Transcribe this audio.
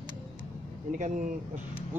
Ini kan.